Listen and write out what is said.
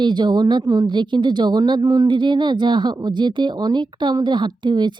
এই জগন্নাথ মন্দিরে। কিন্তু জগন্নাথ মন্দিরে না যেতে অনেকটা আমাদের হাঁটতে হয়েছে।